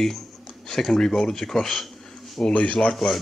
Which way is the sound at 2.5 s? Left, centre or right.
Left.